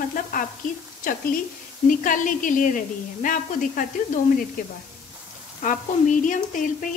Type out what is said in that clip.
मतलब आपकी चकली निकालने के लिए रेडी है। मैं आपको दिखाती हूँ 2 मिनट के बाद। आपको मीडियम तेल पे।